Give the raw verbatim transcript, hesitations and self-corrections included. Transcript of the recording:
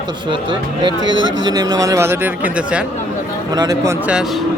সত্তর। এর থেকে যদি কিছু নিম্নমানের বাজেটের কিনতে চান, মোটামুটি পঞ্চাশ।